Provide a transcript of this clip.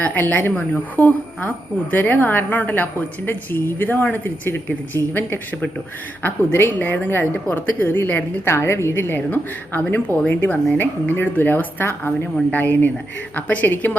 എല്ലാവരും പറഞ്ഞു, ഹോ, ആ കുതിര കാരണം ഉണ്ടല്ലോ ആ കൊച്ചിന്റെ ജീവിതമാണ് തിരിച്ചു കിട്ടിയത്, ജീവൻ രക്ഷപ്പെട്ടു. ആ കുതിര ഇല്ലായിരുന്നെങ്കിൽ, അതിന്റെ പുറത്ത് കയറിയില്ലായിരുന്നെങ്കിൽ താഴെ വീടില്ലായിരുന്നു, അവനും പോവേണ്ടി വന്നേനെ, ഇങ്ങനെയൊരു ദുരവസ്ഥ അവനും ഉണ്ടായേനെന്ന്. അപ്പം ശരിക്കും.